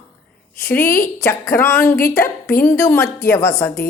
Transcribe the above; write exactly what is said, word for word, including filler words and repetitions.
ஸ்ரீ சக்கராங்கித பிந்து மத்திய வசதி.